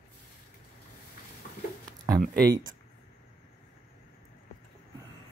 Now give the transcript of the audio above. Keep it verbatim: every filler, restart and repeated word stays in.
And eight.